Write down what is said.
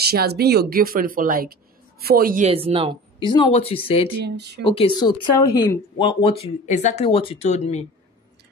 She has been your girlfriend for like 4 years now. Isn't that what you said? Yeah, sure. Okay, so tell him exactly what you told me.